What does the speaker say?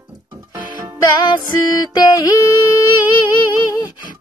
バス停。